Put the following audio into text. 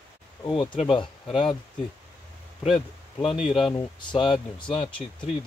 Ovo treba raditi pred planiranu sadnju, znači 3